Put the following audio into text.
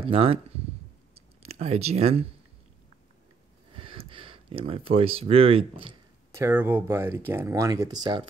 Not IGN. Yeah, my voice really terrible, but again, want to get this out.